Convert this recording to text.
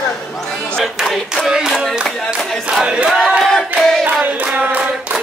Birthday to you. Happy birthday, happy birthday.